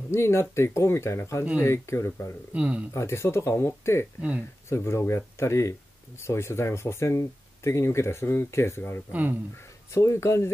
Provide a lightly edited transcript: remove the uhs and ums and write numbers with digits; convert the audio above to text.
になっていこうみたいな感じで影響力あるアーティストとか思って、そういうブログやったり、そういう取材も率先的に受けたりするケースがあるから、そういう感じ。